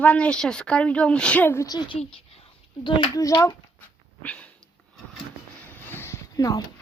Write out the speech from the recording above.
Jeszcze z karmidła muszę wyczyścić dość dużo. No.